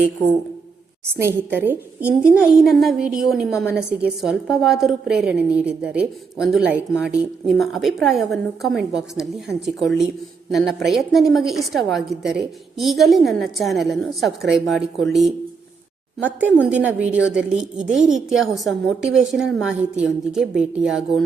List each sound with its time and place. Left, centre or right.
1.0 s a woman's voice: centre
16.4 s a woman's voice: centre
17.7 s a woman's voice: right
18.3 s a woman's voice: centre